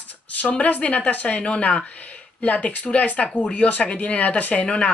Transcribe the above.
Sombras de Natasha Denona, la textura esta curiosa que tiene Natasha Denona.